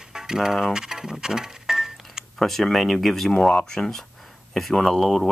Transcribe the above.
No. Okay. Press your menu, gives you more options. If you want to load